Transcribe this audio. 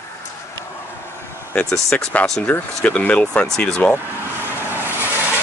It's a 6-passenger, because you get the middle front seat as well.